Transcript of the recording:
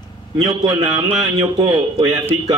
Nyoko naamwanyoko oya thika.